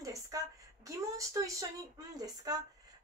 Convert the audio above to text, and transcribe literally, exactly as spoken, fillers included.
ですか？疑問詞と一緒にんですか？